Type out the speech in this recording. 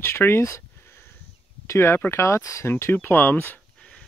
Trees, 2 apricots, and 2 plums.